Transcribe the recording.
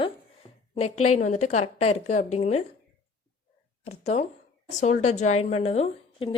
Neckline வந்துட்டு கரெக்டாக இருக்குது அப்படின்னு அர்த்தம். ஷோல்டர் ஜாயின் பண்ணதும் இந்த